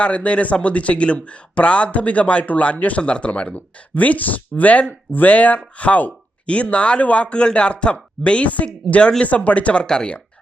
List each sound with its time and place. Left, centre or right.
0.0 s speech: left
3.0 s speech: left
6.4 s speech: left
9.8 s speech: centre